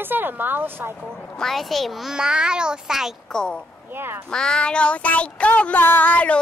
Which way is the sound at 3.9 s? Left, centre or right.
Right.